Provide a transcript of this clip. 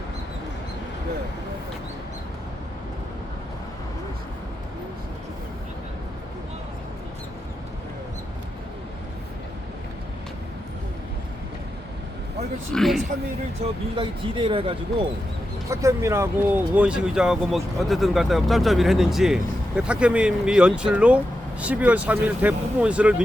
네. 아니, 그러니까 12월 3일을 저 민주당이 디데이로 해가지고 탁현민하고 우원식 의장하고 뭐 어쨌든 갖다가 짬짬이를 했는지 그 탁현민이 연출로 12월 3일 대퍼포먼스를.